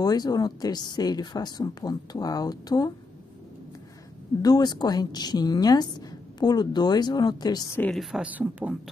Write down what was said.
Dois, vou no terceiro e faço um ponto alto. Duas correntinhas, pulo dois, vou no terceiro e faço um ponto.